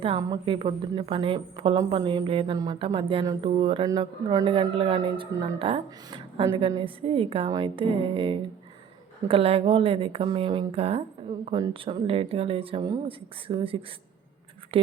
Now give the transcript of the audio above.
అమ్మకి పొద్దున్నే పని, పొలం పని ఏం లేదనమాట. మధ్యాహ్నం 2 గంటల కాడి నుంచి ఉందంట. అందుకనేసి ఇక ఆమె అయితే ఇంకా లేగవలేదు. ఇక మేము ఇంకా కొంచెం లేట్గా లేచాము, 6, 6:15.